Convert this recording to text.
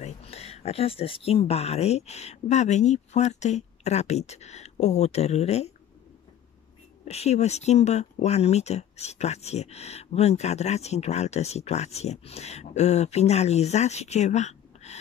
Această schimbare va veni foarte rapid. O hotărâre și vă schimbă o anumită situație. Vă încadrați într-o altă situație. Finalizați ceva.